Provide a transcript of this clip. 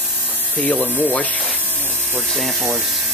Peel and wash. For example, there's